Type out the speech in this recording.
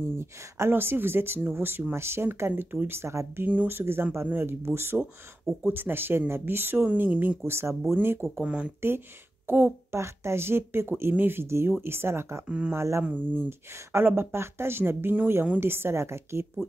Nini? Alors, si vous êtes nouveau sur ma chaîne, kande toyebisaka bino, soki eza mbano ya liboso okoti na chaîne na biso, mingimingi kos'abonner, kocommenter, kopartager mpe koaimer video esalaka malamu mingi. Alors bapartage na bino yango nde esalaka ke mpo.